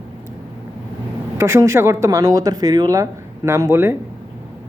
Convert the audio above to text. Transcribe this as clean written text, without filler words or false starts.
প্রশংসা করতো মানবতার ফেরিওয়ালা নাম বলে।